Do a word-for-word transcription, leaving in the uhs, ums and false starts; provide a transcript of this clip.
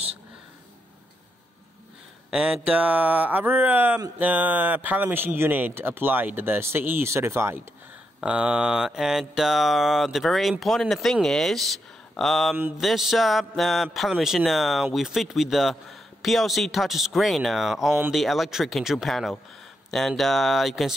And uh, our um, uh, pellet machine unit applied the C E certified. Uh, and uh, the very important thing is um, this uh, uh, pellet machine uh, we fit with the P L C touch screen uh, on the electric control panel. And uh, you can see.